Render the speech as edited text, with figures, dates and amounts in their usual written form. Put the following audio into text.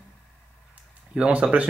Y vamos a presionar.